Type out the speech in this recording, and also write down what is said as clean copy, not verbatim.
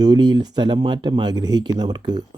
ജോലിയിൽ സ്ഥലം മാറ്റം ആഗ്രഹിക്കുന്നവർക്ക്.